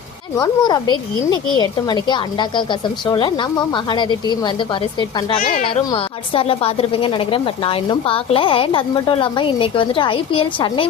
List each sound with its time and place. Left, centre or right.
0.3 s a woman's voice: centre